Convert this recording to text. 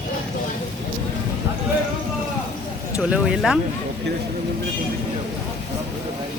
চলেও এলাম।